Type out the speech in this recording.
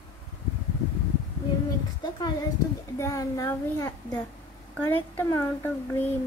We mix the colors together and now we have the correct amount of green.